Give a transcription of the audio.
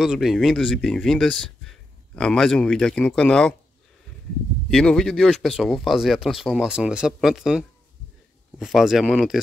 Todos bem-vindos e bem-vindas a mais um vídeo aqui no canal. E no vídeo de hoje, pessoal, vou fazer a transformação dessa planta, né? Vou fazer a manutenção.